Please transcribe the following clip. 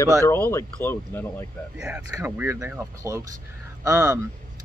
Yeah, but they're all like clothed, and I don't like that. Yeah, it's kind of weird. They all have cloaks.